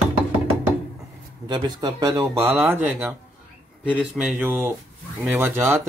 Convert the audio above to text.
जब इसका पहले उबाल आ जाएगा फिर इसमें जो मेवाजात।